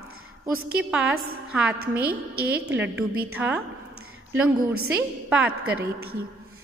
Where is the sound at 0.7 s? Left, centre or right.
Centre.